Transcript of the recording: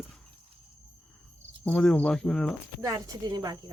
മതിയോ? ബാക്കി പിന്നെ ഇടാം. ഇത് അരച്ചിട്ട് ഇനി ബാക്കി.